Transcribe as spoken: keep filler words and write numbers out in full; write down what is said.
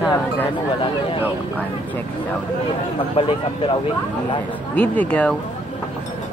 Now that's Wala na yan. So I'm check out. Pagbalik after a week, wala na. Here we go.